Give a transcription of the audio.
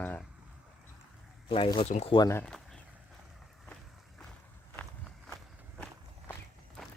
ไกลพอสมควรนะฮะ